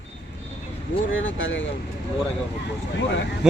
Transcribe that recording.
ಮೂರೇನೋ ಖಾಲಿ ಆಗ್ಯಾವ. ಮೂರಾಗ್ಯಾವ.